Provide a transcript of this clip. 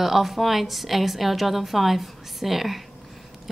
Off-White X Air Jordan 5 there.